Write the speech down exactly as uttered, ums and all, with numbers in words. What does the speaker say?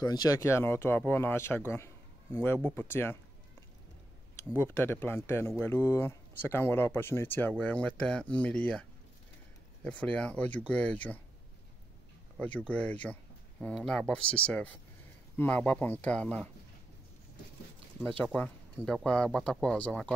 So ncheki ya na otu ọ bụrụ na ọ chago, m wee gbupụta ya, gbupụta the plantain, were sị ka m were opportunity a wee nweta mmiri ya. Efuru ya, o jugo eju, o jugo eju, na-agbafusi sef. Mma agbapụ nke a na mechakwa mbịakwa gbatakwa ọzọ maka.